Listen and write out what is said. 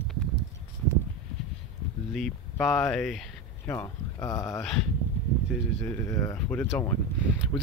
礼拜，这是我的中文。